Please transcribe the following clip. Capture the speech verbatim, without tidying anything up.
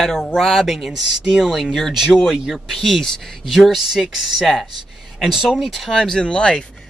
That are robbing and stealing your joy, your peace, your success. And so many times in life,